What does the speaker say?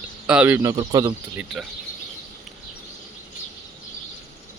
Habibnagar কদমতলিটা।